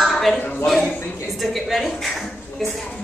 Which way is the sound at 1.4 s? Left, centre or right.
Centre.